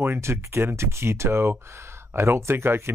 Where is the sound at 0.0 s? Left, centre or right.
Right.